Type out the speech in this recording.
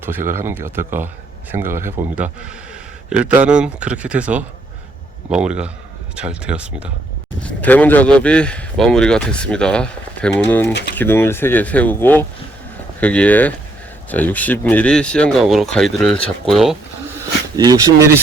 도색을 하는 게 어떨까 생각을 해봅니다. 일단은 그렇게 돼서 마무리가 잘 되었습니다. 대문 작업이 마무리가 됐습니다. 대문은 기둥을 3개 세우고 거기에 60mm C형강으로 가이드를 잡고요. 이 60mm.